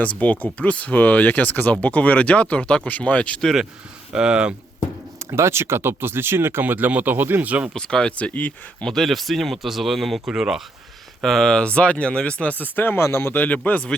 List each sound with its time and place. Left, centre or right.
0.0 s speech: left
4.1 s speech: centre
5.2 s speech: right
7.7 s speech: centre
8.1 s speech: left
9.0 s speech: centre
11.2 s speech: centre
11.6 s speech: left
13.0 s speech: left
13.3 s speech: left